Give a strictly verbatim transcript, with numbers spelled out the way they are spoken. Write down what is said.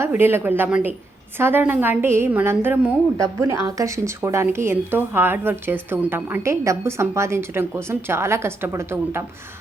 వీడియోలోకి వెళ్దామండి. సాధారణంగా అండి, మనందరము డబ్బుని ఆకర్షించుకోవడానికి ఎంతో హార్డ్ వర్క్ చేస్తూ ఉంటాం. అంటే డబ్బు సంపాదించడం కోసం చాలా కష్టపడుతూ ఉంటాం.